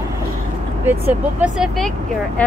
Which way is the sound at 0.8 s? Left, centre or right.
Centre.